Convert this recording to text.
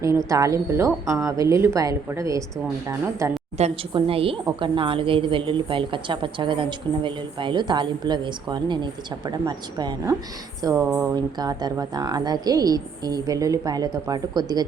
నేను తాలింపులో వెల్లుల్లిపాయలు కూడా వేస్తూ ఉంటాను. దంచుకున్నవి ఒక 4-5 వెల్లుల్లిపాయలు కచ్చా పచ్చాగా దంచుకున్న వెల్లుల్లిపాయలు తాలింపులో వేసుకోవాలి. నేనైతే చెప్పడం మర్చిపోయాను. సో ఇంకా తర్వాత అలాగే ఈ వెల్లుల్లిపాయలతో పాటు కొద్దిగా.